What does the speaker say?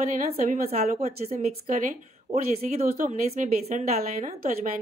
और है ना सभी मसालों को अच्छे से मिक्स करें। और जैसे कि दोस्तों हमने इसमें बेसन डाला है ना, तो अजवाइन।